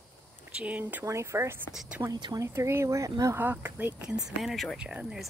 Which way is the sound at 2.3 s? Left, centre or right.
Right.